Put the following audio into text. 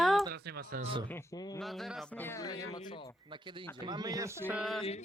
Teraz nie ma sensu. No teraz nie, nie ma co. Na kiedy indziej. Mamy jeszcze.